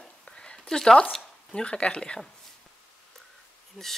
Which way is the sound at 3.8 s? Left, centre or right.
Centre.